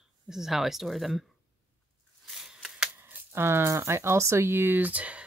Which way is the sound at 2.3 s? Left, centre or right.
Centre.